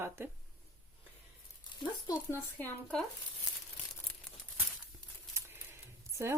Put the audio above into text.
Наступна схемка. Це